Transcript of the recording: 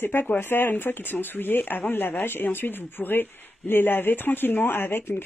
Sait pas quoi faire une fois qu'ils sont souillés avant le lavage et ensuite vous pourrez les laver tranquillement avec une